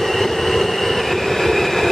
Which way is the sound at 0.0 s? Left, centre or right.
Centre.